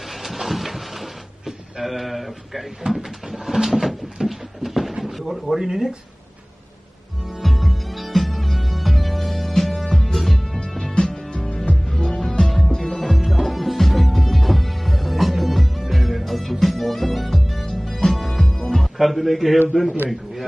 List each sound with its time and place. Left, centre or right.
0.1 s a sound: centre
5.0 s speech: centre
7.2 s music: centre
11.0 s music: left
13.3 s music: centre
18.7 s a man's voice: centre